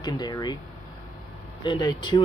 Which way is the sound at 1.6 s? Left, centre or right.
Centre.